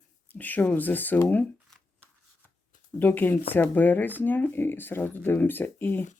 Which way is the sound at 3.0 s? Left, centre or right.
Left.